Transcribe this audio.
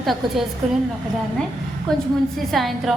తక్కువ చేసుకుని నేను ఒకదాన్నే కొంచెం ఉంచి సాయంత్రం.